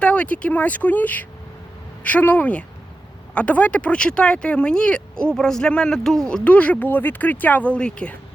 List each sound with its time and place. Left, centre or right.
0.0 s speech: centre
6.2 s speech: centre